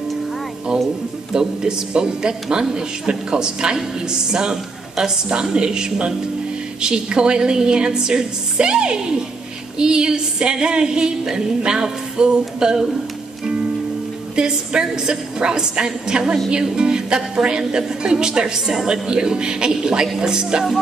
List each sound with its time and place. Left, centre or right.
0.7 s a woman's voice: centre
14.3 s a woman's voice: right